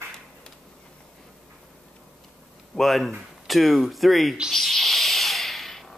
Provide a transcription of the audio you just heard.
1, 2, 3.